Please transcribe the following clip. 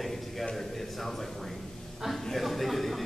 Take it together, and it sounds like rain. Because they do.